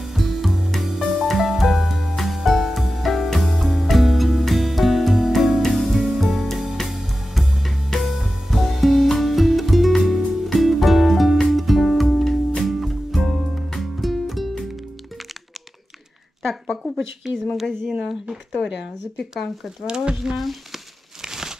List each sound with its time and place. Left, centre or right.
0.0 s music: centre
16.6 s speech: centre
17.2 s speech: centre
19.9 s speech: centre
20.3 s crumpling: centre